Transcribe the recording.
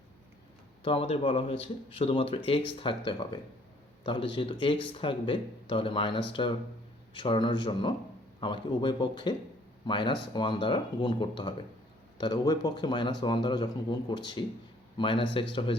তো আমাদের বলা হয়েছে শুধুমাত্র এক্স থাকতে হবে। তাহলে যেহেতু এক্স থাকবে, তাহলে মাইনাসটা সরানোর জন্য আমাকে উভয় পক্ষে -1 দ্বারা গুণ করতে হবে। তাহলে উভয় পক্ষে -1 দ্বারা যখন গুণ করছি, মাইনাস এক্সটা হয়ে